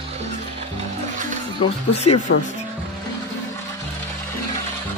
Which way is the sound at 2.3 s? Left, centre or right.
Left.